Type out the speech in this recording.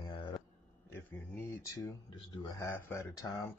If you need to, just do a half at a time.